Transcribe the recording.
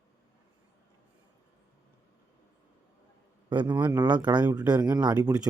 இப்போ இந்த மாதிரி நல்லா கிளறி விட்டுட்டே இருங்க, இல்லை அடி பிடிச்சிரும்.